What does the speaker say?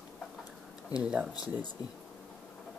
He loves Lizzie.